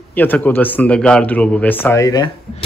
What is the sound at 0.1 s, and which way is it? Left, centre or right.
Speech, centre.